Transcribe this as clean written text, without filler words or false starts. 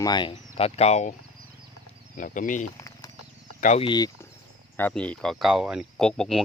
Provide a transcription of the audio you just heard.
ไม้ตัดเก่า แล้วก็มี เก่าอีก ครับนี่ก็เก่าอันนี้กกบกม่วง